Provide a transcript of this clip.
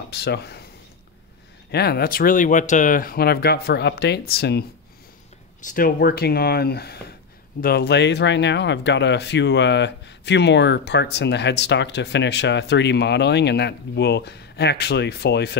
So yeah, that's really what I've got for updates, and still working on the lathe right now. I've got a few more parts in the headstock to finish 3D modeling, and that will actually fully